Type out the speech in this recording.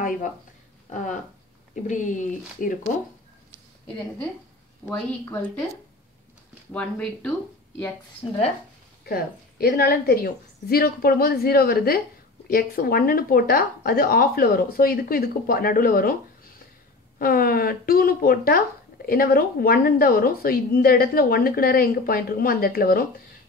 ஆய்வா இப்படி இருக்கும். இது என்னது? Y equal to 1/2 xன்ற curve. எதனாலன்னு தெரியும். ஜீரோக்கு போடும்போது ஜீரோ வருது. எக்ஸ் ஒன்னுன்னு போட்டால் அது ஆஃபில் வரும். ஸோ இதுக்கும் இதுக்கும் நடுவில் வரும். டூன்னு போட்டால் என்ன வரும்? ஒன்னுன்னு தான் வரும். ஸோ இந்த இடத்துல ஒன்றுக்கு நேரம் எங்கே பாயிண்ட் இருக்குமோ அந்த இடத்துல வரும்.